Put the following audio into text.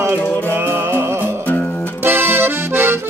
Valorar.